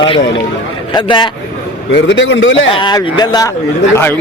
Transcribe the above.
എന്താ? വെറുതെ കൊണ്ടുപോലെ. പിന്നെന്താ?